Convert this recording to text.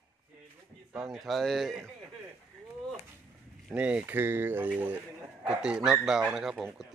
ต้องใช้ นี่คือไอ้กุฏิน็อกดาวน์นะครับผมกุฏิ